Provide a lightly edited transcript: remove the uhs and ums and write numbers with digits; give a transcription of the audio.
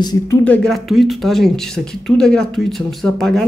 E tudo é gratuito, tá, gente? Isso aqui tudo é gratuito, você não precisa pagar